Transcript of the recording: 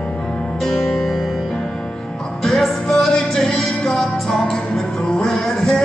My best buddy Dave got talking with the redhead.